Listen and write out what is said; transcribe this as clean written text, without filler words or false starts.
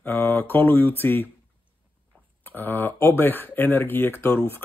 kolujúci obeh energie, ktorú